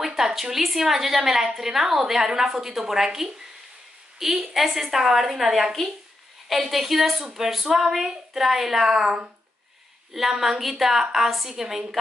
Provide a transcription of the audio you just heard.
Está chulísima, yo ya me la he estrenado, os dejaré una fotito por aquí. Y es esta gabardina de aquí. El tejido es súper suave, trae la manguita así que me encanta.